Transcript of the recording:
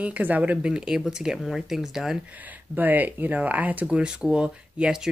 Because I would have been able to get more things done. But, you know, I had to go to school yesterday.